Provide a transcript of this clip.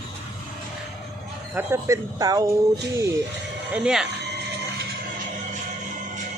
เขาจะเป็นเตาที่ไอเนี่ย